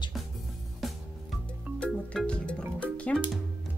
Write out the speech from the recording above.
Вот такие бровки.